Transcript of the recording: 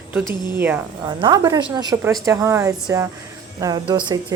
Тут є набережна, що простягається досить.